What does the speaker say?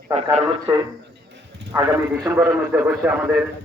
তার কারণ হচ্ছে আগামী ডিসেম্বরের মধ্যে অবশ্যই আমাদের।